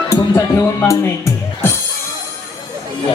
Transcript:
तुमचा ठेवून मान नाही ते.